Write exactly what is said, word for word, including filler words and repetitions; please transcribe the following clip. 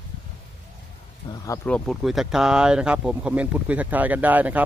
ครับรวมพูดคุยทักทายนะครับ ผมคอมเมนต์พูดคุยทักทายกันได้นะครับ